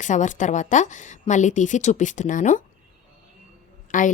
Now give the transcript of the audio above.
Hours తర్వాత మళ్ళీ తీసి చూపిస్తున్నాను. ఆయిల్.